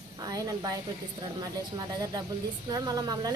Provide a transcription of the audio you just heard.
ఆయనను భయపెట్టిస్తున్నాడు. మల్లేష్ మా దగ్గర డబ్బులు తీసుకున్నాడు, మళ్ళీ మమ్మల్ని.